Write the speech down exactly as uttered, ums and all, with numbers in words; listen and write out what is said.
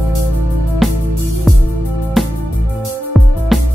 (no speech)